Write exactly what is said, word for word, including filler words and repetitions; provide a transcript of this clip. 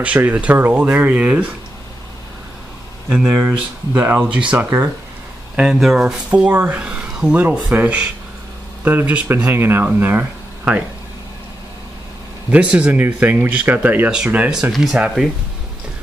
I'll show you the turtle. There he is. And there's the algae sucker. And there are four little fish that have just been hanging out in there. Hi. This is a new thing. We just got that yesterday, so he's happy.